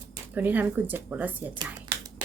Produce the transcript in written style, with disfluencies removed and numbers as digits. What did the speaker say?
คนที่ทำให้คุณเจ็บปวดและเสียใจ